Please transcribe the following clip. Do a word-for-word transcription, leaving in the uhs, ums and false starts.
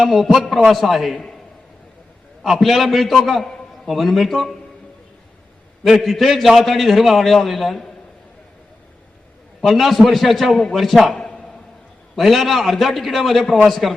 मोफत प्रवास आहे, आपल्याला मिळतो का? हो म्हणून मिळतो. म्हणजे तिथे जात आणि धर्म आडे आलेला आहे. पन्नास वर्षाच्या वरच्या महिलांना अर्ध्या तिकिटामध्ये प्रवास करता.